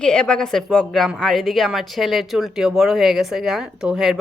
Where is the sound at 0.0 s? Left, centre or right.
Centre.